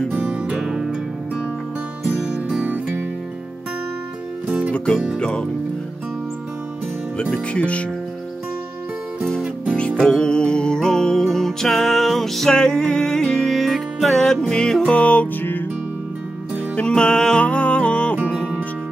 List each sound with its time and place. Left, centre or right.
0.1 s music: right
2.1 s music: right
4.7 s music: centre
5.2 s speech: centre
7.2 s music: left
10.0 s music: centre
12.5 s music: centre
16.7 s music: centre